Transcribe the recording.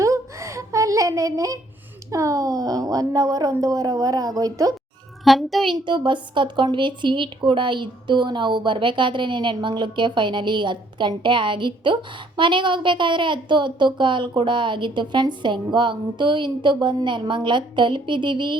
ಅಲ್ಲೇನೇ 1 hour, 1.5 hour ಆಗೋಯ್ತು. ಅಂತೂ ಇಂತೂ ಬಸ್ ಕತ್ಕೊಂಡ್ವಿ, ಸೀಟ್ ಕೂಡ ಇತ್ತು. ನಾವು ಬರಬೇಕಾದ್ರೆ ನೆಲಮಂಗ್ಲಕ್ಕೆ ಫೈನಲಿ 10 ಗಂಟೆ ಆಗಿತ್ತು. ಮನೆಗೆ ಹೋಗ್ಬೇಕಾದ್ರೆ 10, 10:15 ಕೂಡ ಆಗಿತ್ತು ಫ್ರೆಂಡ್ಸ್. ಹೆಂಗೋ ಅಂತೂ ಇಂತೂ ಬಂದು ನೆಲಮಂಗ್ಲ ತಲುಪಿದ್ದೀವಿ.